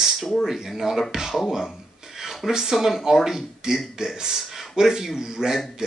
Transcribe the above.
Story and not a poem? What if someone already did this? What if you read